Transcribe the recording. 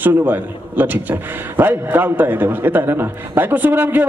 सुन्नु भएन, ल ठिक छ भाइ, कहाँ उता हेर्दै यता हेर न। भाइको शुभ नाम के हो?